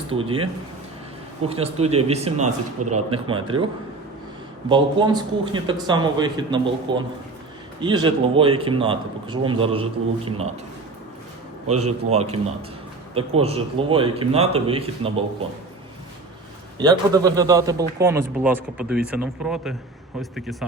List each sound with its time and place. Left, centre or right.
0.1 s a man's voice: centre
1.5 s speech: centre
2.8 s a man's voice: right
3.2 s a man's voice: centre
4.7 s a man's voice: centre
11.6 s a man's voice: right
12.1 s a man's voice: centre
16.7 s a man's voice: centre